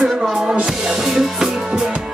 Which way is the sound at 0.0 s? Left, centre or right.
Centre.